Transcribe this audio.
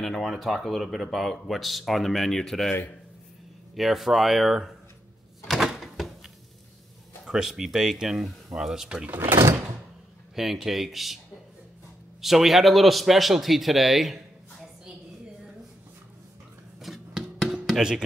And I want to talk a little bit about what's on the menu today. Air fryer, crispy bacon. Wow, that's pretty greasy. Pancakes. So we had a little specialty today. Yes, we do. As you can